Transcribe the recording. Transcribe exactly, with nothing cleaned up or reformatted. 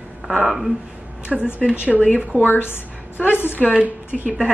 Um, because it's been chilly, of course. So this is good to keep the head.